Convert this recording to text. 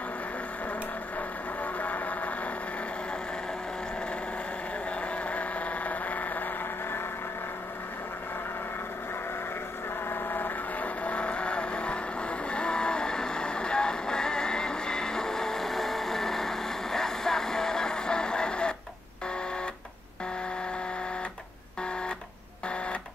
(no speech)